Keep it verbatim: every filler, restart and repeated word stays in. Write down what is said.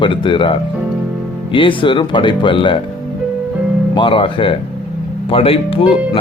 படுத்துகிறார். இயேசு வெறும் படைப்பு அல்ல, மாறாக படைப்பு.